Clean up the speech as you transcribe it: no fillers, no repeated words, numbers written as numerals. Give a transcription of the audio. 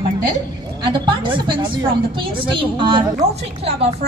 Mandal, and the participants from the Queen's team are Rotary Club of